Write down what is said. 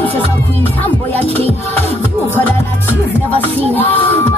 Princess or queen, tomboy or king. You've heard a lot you've never seen.